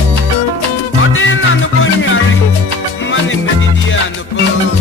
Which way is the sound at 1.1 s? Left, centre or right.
Left.